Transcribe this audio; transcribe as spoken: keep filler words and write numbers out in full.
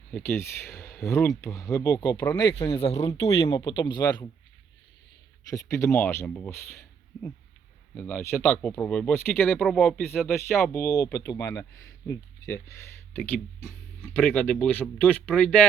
Якийсь ґрунт глибокого проникнення, загрунтуємо, потім зверху щось підмажемо. Бо, ну, не знаю, ще так попробую. Бо скільки не пробував після доща, було опит у мене. Ну, ще такі приклади були, щоб дощ пройде.